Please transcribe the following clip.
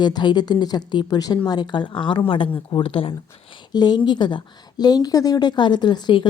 ധൈര്യത്തിന്റെ ശക്തി പുരുഷന്മാരെക്കാൾ 6 മടങ്ങ് കൂടുതലാണ്. ലൈംഗികതയുടെ കാര്യത്തിൽ സ്ത്രീകൾ.